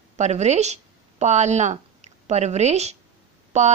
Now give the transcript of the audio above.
परवरिश पालना, परवरिश।